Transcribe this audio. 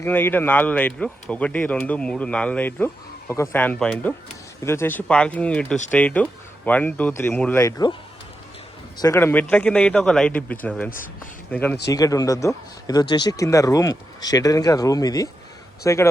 కింద గిట్ట 4 లైట్లు, 1 2 3 4 లైట్లు, ఒక ఫ్యాన్ పాయింట్. ఇది వచ్చేసి పార్కింగ్ ఇటు స్ట్రైట్ 1 2 3 3 లైట్లు. సో ఇక్కడ మెట్ల కింద గిట్ట ఒక లైట్ ఇప్పించిన ఫ్రెండ్స్, ఎందుకంటే చీకటి ఉండొద్దు. ఇది వచ్చేసి కింద రూమ్, షెటర్ ఇంకా రూమ్ ఇది. సో ఇక్కడ.